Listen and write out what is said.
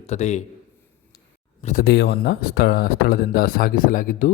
ಮೃತದೇಹವನ್ನು ಸ್ಥಳದಿಂದ ಸಾಗಿಸಲಾಗಿದ್ದು.